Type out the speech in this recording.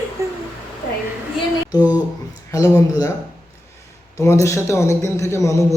তো হ্যালো বন্ধুরা, তোমাদের সাথে অনেক দিন থেকে মানু।